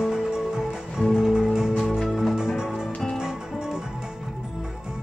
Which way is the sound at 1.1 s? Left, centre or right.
Centre.